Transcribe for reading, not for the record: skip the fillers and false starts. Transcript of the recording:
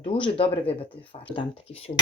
Дуже добре вибити фарш. Дам таки всю.